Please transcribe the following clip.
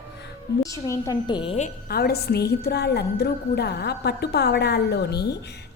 విషయం ఏంటంటే ఆవిడ స్నేహితురాళ్ళందరూ కూడా పట్టు పావడాల్లోని.